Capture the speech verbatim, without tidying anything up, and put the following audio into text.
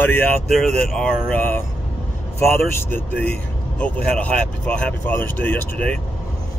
Out there that are uh, fathers, that they hopefully had a happy, happy Father's Day yesterday.